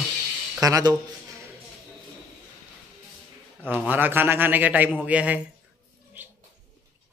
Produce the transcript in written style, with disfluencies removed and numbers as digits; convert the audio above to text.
खाना दो। हमारा खाना खाने का टाइम हो गया है।